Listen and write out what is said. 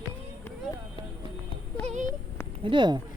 এটা।